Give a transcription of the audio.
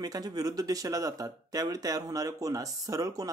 एकमेकांच्या विरुद्ध दिशेला जातात त्यावेळी तयार होणाऱ्या कोनास सरळ कोन.